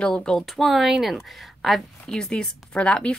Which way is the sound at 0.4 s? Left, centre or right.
Centre.